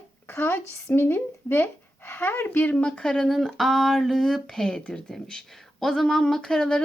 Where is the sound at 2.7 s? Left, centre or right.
Centre.